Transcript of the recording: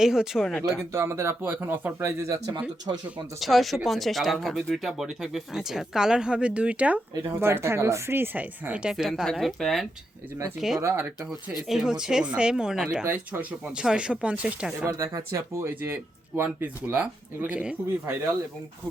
এই হচ্ছে ওড়নাটা। এগুলো কিন্তু আমাদের আপু এখন অফার প্রাইসে যাচ্ছে মাত্র 650 টাকা। কালার 650 টাকা। হবে দুইটা, বডি থাকবে ফ্রি। আচ্ছা, কালার হবে দুইটা, বডি এটা হচ্ছে আরেকটা colour। থাকবে Free size. এটা একটা হ্যাঁ, সেম কালার। থাকবে প্যান্ট, এই যে ম্যাচিং করা। আরেকটা হচ্ছে এই হচ্ছে same ওড়নাটা। প্রাইস 650। 650 টাকা। এবার দেখাচ্ছি আপু এই যে ওয়ান পিস গুলা, এগুলো কিন্তু খুবই ভাইরাল এবং খুব।